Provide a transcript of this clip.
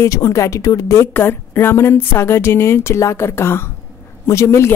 उनका एटीट्यूड देखकर रामानंद सागर जी ने चिल्लाकर कहा, मुझे मिल गया।